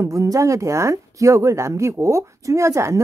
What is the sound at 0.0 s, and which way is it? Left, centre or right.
Speech, right.